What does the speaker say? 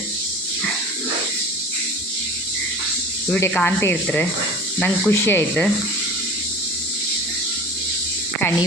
Video ಕಾಣ್ತಾ ಇರ್ತಾರೆ, ನಂಗೆ ಖುಷಿ ಆಯ್ತು. ಕಣಿ.